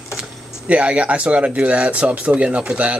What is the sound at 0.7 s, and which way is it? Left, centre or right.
Speech, right.